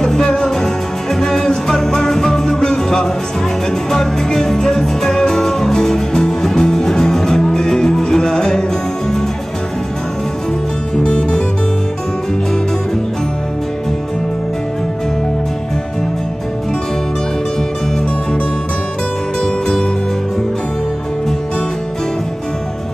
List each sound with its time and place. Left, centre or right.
0.0 s music: centre
11.1 s music: centre